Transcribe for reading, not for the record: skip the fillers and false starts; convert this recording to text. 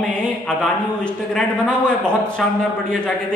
में Adani oyster grand बना हुआ है, बहुत शानदार, बढ़िया, जाके।